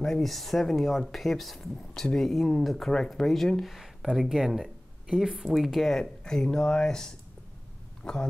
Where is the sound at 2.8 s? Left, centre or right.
Centre.